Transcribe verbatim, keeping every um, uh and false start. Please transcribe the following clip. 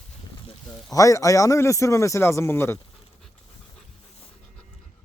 Mesela Hayır, ayağını bile sürmemesi lazım bunların.